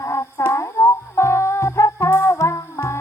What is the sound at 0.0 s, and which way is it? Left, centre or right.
Music, left.